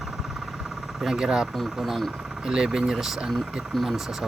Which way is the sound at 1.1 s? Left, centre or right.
Centre.